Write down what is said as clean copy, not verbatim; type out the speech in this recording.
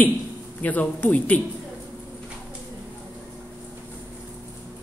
应该说不一定。